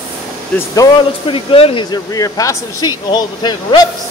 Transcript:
This door looks pretty good. Here's your rear passenger seat. It holds the tears and rips.